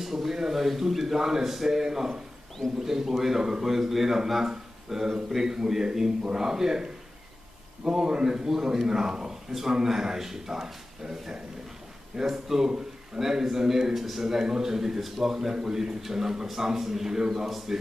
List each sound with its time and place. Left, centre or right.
0.0 s a man's voice: centre